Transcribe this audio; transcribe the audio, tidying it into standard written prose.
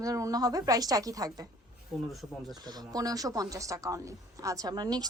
অন্য হবে, প্রাইসটা একই থাকবে। 1550 টাকা। 1550 টাকা অনলি। আচ্ছা, আমরা নেক্সট।